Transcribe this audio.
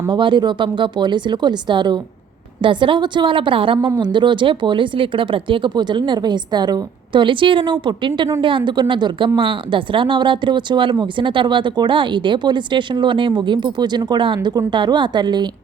అమ్మవారి రూపంగా పోలీసులు కొలుస్తారు. దసరా ఉత్సవాల ప్రారంభం ముందు రోజే పోలీసులు ఇక్కడ ప్రత్యేక పూజలు నిర్వహిస్తారు. తొలి చీరను పుట్టింటి నుండి అందుకున్న దుర్గమ్మ దసరా నవరాత్రి ఉత్సవాలు ముగిసిన తర్వాత కూడా ఇదే పోలీస్ స్టేషన్లోనే ముగింపు పూజను కూడా అందుకుంటారు ఆ తల్లి.